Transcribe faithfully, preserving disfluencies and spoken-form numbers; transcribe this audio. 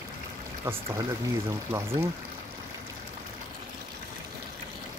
أسطح الأبنية زي ما تلاحظين.